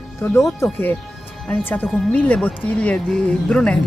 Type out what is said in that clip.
Prodotto che ha iniziato con 1000 bottiglie di Brunello.